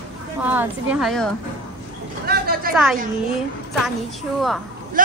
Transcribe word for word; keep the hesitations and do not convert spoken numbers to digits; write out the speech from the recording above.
哇，这边还有炸鱼、炸泥鳅啊。